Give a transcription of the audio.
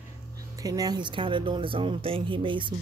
Okay, now he's kind of doing his own thing. He made some